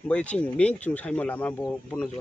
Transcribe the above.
Bo ye chini main chung saimo lama bo, bono jora.